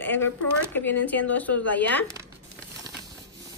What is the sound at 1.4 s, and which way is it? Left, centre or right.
Speech, centre.